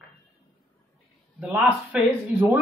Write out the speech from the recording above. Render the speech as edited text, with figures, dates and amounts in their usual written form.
The last phase is only.